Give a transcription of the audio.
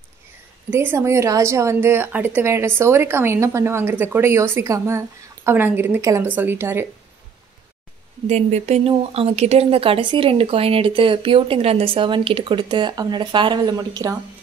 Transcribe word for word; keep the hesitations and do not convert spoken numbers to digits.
அதே சமயம் ராஜா வந்து அடுத்த வேளை சோறுக்கு அவன் என்ன பண்ணுவாங்கிறத கூட யோசிக்காமல் அவனை அங்கிருந்து கிளம்ப சொல்லிட்டாரு. தென் பிபினும் அவன் கிட்ட இருந்த கடைசி ரெண்டு காயின் எடுத்து பியூட்டுங்கிற அந்த சர்வன் கிட்ட கொடுத்து அவனோட ஃபேர்வெல்லை முடிக்கிறான்.